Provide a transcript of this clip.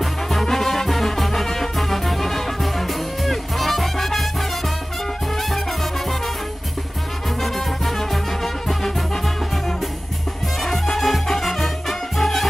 (no speech)